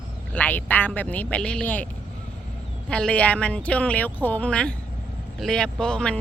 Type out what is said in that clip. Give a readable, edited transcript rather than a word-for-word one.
ไหลตามแบบนี้ไปเรื่อยๆ ถ้าเรือมันช่วงเลี้ยวโค้งนะ เรือโป๊ะมัน